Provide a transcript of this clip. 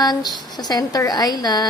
Sa Center Island.